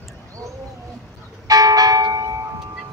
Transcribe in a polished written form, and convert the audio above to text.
(no speech)